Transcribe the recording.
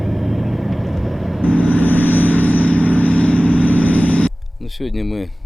Ну, сегодня мы